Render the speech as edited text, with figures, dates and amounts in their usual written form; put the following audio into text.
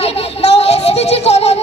ನಾವು SPG college.